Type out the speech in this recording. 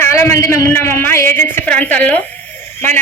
చాలా మంది మేము ఉన్నామమ్మా ఏజెన్సీ ప్రాంతాల్లో. మా.